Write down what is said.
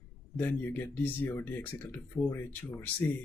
Then you get dz over dx equal to 4h over c.